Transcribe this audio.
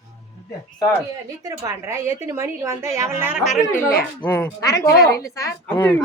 Sir. நித்திர பண்ற எத்தனை மணிக்கு வந்தா எவ்வளவு நேரம் கரண்ட் இல்ல. கரண்ட் வேற இல்ல சார்.